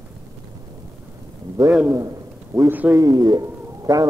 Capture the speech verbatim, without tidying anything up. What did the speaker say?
And then we see kind